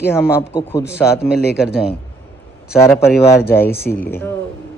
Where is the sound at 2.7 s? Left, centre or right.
Centre.